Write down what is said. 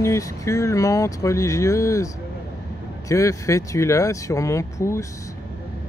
Minuscule mante religieuse, que fais-tu là sur mon pouce?